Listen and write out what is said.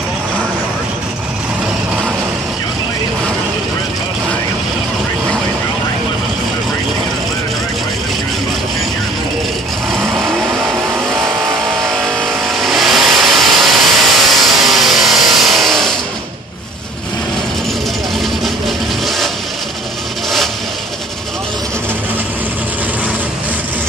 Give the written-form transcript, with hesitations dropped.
Monster cars. Young lady in the middle of the red Mustang in the summer racing lane, Valerie Clemens, has been racing in Atlanta Dragway since she was about 10 years old.